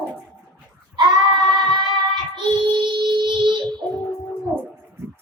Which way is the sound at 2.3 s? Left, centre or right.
Right.